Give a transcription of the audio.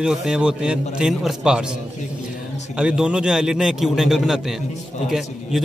जो होते हैं वो होते हैं थिन और स्पार्स। अभी दोनों जो आईलिड ना एक्यूट एंगल बनाते हैं, ठीक है। ये।